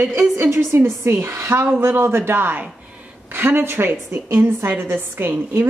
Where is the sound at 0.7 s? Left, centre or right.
Right.